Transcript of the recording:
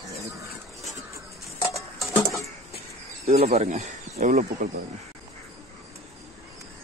இதில் பாருங்கள் எவ்வளோ பூக்கள் பாருங்கள்.